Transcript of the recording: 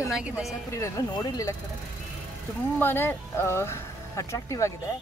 ಚೆನ್ನಾಗಿದೆ. ಮಸಾಲೆ ಪುರಿ ಎಲ್ಲ ನೋಡಿರ್ಲಿಲ್ಲ ಕಣೆ, ತುಂಬಾನೇ ಅಟ್ರಾಕ್ಟಿವ್ ಆಗಿದೆ.